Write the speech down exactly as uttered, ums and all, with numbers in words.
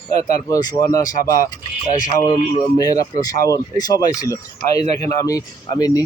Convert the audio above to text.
তারপর সোহানা, সাবা, শাওন, মেহের, আপনার শাওন, এই সবাই ছিল। আর এই দেখেন আমি আমি।